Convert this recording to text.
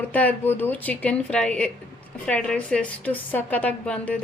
ನೋಡ್ತಾ ಇರ್ಬೋದು, chicken fried rice ಎಷ್ಟು ಸಖತ್ತಾಗಿ ಬಂದಿದೆ.